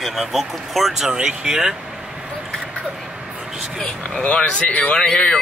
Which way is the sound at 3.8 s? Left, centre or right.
Left.